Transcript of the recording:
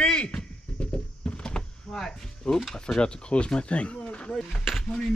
What? Oop, I forgot to close my thing.